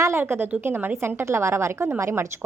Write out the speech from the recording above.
மேலே இருக்கிறத தூக்கி இந்த மாதிரி சென்டரில் வர வரைக்கும் இந்த மாதிரி மடிச்சுக்கோங்க.